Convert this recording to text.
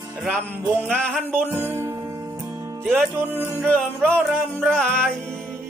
รำวงงานบุญ เจือจุนเรื่องรอรำไร